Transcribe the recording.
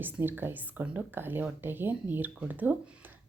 ಬಿಸಿನೀರು ಕಾಯಿಸ್ಕೊಂಡು ಖಾಲಿ ಹೊಟ್ಟೆಗೆ ನೀರು ಕುಡಿದು.